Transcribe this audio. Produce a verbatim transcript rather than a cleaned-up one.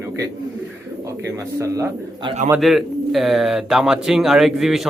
ওকে ওকে মাশাআল্লাহ। আর আমাদের দামাচিং আর এক্সিবিশন।